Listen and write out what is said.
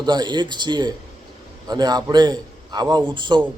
બધા એક છીએ અને આપણે આવા ઉત્સવ.